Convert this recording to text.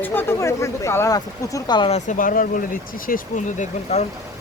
কত করে থাকবে? কালার আছে, প্রচুর কালার আছে, বারবার বলে দিচ্ছি, শেষ পর্যন্ত দেখবেন, কারণ।